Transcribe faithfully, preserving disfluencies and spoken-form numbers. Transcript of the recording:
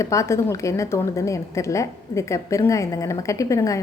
இதை பார்த்தது உங்களுக்கு என்ன தோணுதுன்னு எனக்கு தெரில. இதுக்கு பெருங்காயம் தாங்க, நம்ம கட்டி பெருங்காயம்.